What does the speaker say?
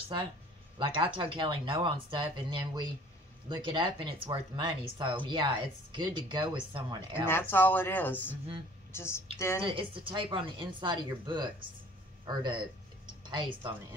Like I told Kelly no on stuff, and then we look it up and it's worth money. So, yeah, it's good to go with someone else. And that's all it is. Mm-hmm. Just then. It's the tape on the inside of your books, or the paste on the